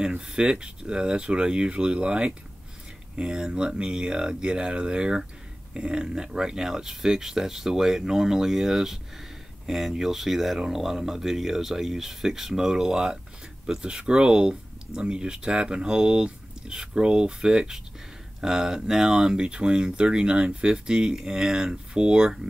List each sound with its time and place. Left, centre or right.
0.0 s speech: centre